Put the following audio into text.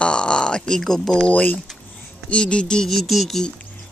Ah, he good boy. Eedy diggy diggy.